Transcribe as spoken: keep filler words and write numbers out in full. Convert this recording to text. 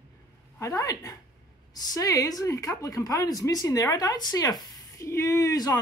I don't see, there's a couple of components missing there. I don't see a fuse on.